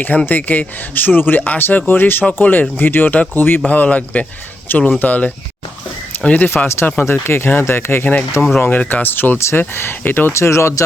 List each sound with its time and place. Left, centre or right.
0.3 s speech: left
6.7 s speech: left
10.3 s speech: left